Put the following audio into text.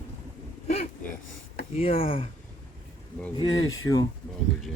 Jest. Ja, Bogu Wiesiu. Bogu dzięki.